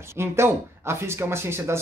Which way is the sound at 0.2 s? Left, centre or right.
Right.